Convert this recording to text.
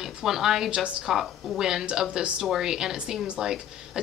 When I just caught wind of this story, and it seems like a